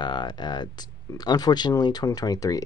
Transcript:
Unfortunately, 2023